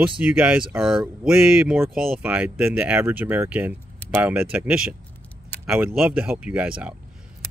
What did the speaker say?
Most of you guys are way more qualified than the average American biomed technician. I would love to help you guys out.